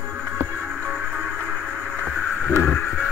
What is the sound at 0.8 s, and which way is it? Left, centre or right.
Music, centre.